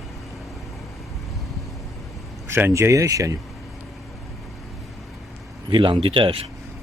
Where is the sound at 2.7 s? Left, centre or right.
Right.